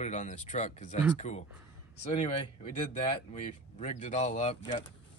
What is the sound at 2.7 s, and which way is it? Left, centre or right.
Speech, centre.